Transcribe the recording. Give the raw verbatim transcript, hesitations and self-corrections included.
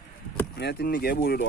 Nyatin ni ke buri do.